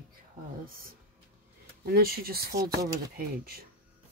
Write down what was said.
Because, and then she just folds over the page.